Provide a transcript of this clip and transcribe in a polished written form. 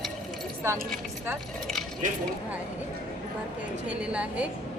तांदूळ पिसतात. आहे, उभार केलेला आहे.